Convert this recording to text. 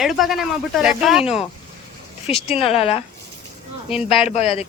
ಎರಡು ಭಾಗನೇ ಮಾಡ್ಬಿಟ್ಟು. ಲಡ್ಡು, ನೀನು ಫಿಶ್ ತಿನ್ನಲ್ಲ, ನೀನು ಬ್ಯಾಡ್ ಬಾಯ್ ಅದಕ್ಕೆ.